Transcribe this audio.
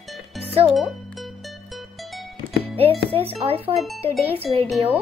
So this is all for today's video.